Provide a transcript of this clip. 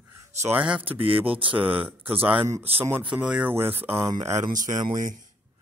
So I have to be able to, because I'm somewhat familiar with Addams Family.